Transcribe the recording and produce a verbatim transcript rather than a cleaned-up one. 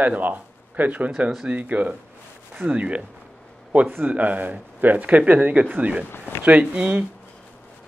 什么？可以存成是一个字元，或字呃，对，可以变成一个字元。所以一。